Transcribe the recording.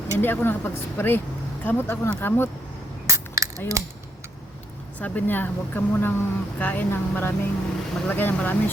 Hindi ako nakapag-spray. Kamot ako ng kamot. Ayun. Sabi niya, huwag ka munang kain ng maraming, maglagay ng maraming.